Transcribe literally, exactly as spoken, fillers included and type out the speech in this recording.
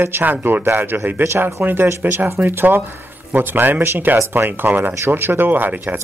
چند دور در جا هی بچرخونیدش، بچرخونید تا مطمئن بشین که از پایین کاملا شل شده و حرکت.